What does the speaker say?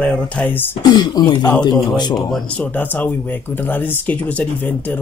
Prioritize Mo eventeng ya so. So that's how we work. Re na le schedule tsa di-event.